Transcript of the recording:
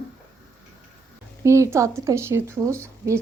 1 tatlı kaşığı tuz, 1